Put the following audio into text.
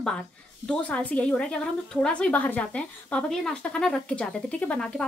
बार 2 साल से यही हो रहा है कि अगर हम लोग थोड़ा सा भी बाहर जाते हैं, पापा के लिए नाश्ता खाना रख के जाते थे, ठीक है, बना के।